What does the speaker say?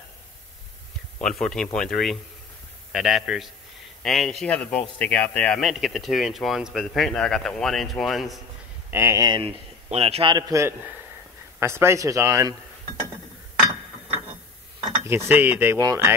114.3 adapters. And you see how the bolts stick out there. I meant to get the 2-inch ones, but apparently I got the 1-inch ones. And when I try to put my spacers on, you can see they won't.